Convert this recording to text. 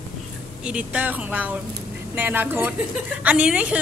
Editor ของเราในอนาคต อันนี้นี่คือ